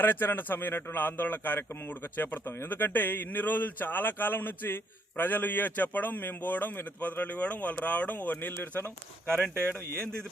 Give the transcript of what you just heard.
కార్యాచరణ సమయమైనటువంటి ఆందోళన కార్యక్రమం కూడా చేపడతాం. ఎందుకంటే ఇన్ని రోజులు చాలా కాలం నుంచి ప్రజలు చెప్పడం, మేము పోవడం, వినతి పత్రాలు ఇవ్వడం, వాళ్ళు రావడం, నీళ్ళు ఇడ్చడం, కరెంట్ వేయడం, ఏంది ఇది?